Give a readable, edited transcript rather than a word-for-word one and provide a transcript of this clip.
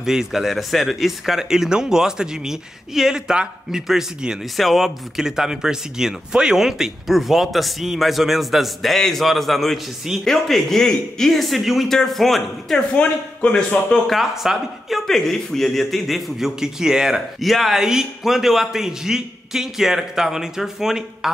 Vez, galera, sério, esse cara, ele não gosta de mim e ele tá me perseguindo. Isso é óbvio que ele tá me perseguindo. Foi ontem, por volta assim, mais ou menos das 10 horas da noite, assim, eu peguei e recebi um interfone. O interfone começou a tocar, sabe? E eu peguei e fui ali atender, fui ver o que que era. E aí, quando eu atendi, quem que era que tava no interfone? A